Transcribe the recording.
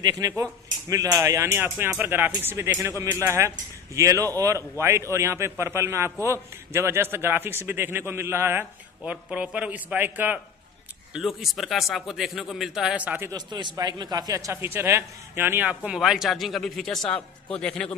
देखने को मिल रहा है। यानी आपको यहाँ पर ग्राफिक्स भी देखने को मिल रहा है, येलो और व्हाइट और यहाँ पे पर्पल में आपको ज़बरदस्त ग्राफिक्स भी देखने को मिल रहा है। और प्रॉपर इस बाइक का लुक इस प्रकार से आपको देखने को मिलता है। साथ ही दोस्तों इस बाइक में काफ़ी अच्छा फीचर है, यानी आपको मोबाइल चार्जिंग का भी फीचर्स आपको देखने को।